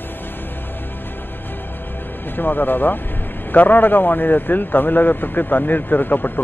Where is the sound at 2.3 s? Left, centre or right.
Left.